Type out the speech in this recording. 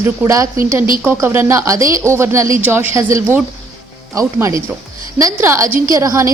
ಕೂಡ Quinton de Kock ಅವರನ್ನ ಅದೇ ಓವರ್ನಲ್ಲಿ Josh Hazlewood out ಮಾಡಿದ್ರು. ನಂತರ ಅಜಿಂಕ್ಯ ರಹಾನೆ.